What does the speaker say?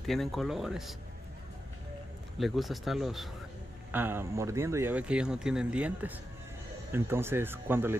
Tienen colores. Les gusta estarlos mordiendo. Ya ve que ellos no tienen dientes. Entonces cuando le